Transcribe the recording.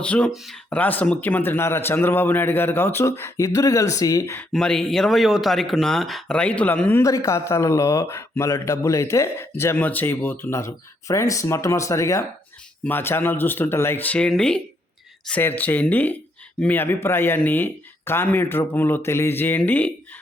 కావచ్చు, రాష్ట్ర ముఖ్యమంత్రి నారా చంద్రబాబు నాయుడు గారు కావచ్చు, ఇద్దరు కలిసి మరి 20వ తారీఖున రైతులందరి ఖాతాలలో మళ్ళీ డబ్బులు అయితే జమ చేయబోతున్నారు. ఫ్రెండ్స్, మొట్టమొదటిసారిగా మా ఛానల్ చూస్తుంటే లైక్ చేయండి, షేర్ చేయండి, మీ అభిప్రాయాన్ని కామెంట్ రూపంలో తెలియజేయండి.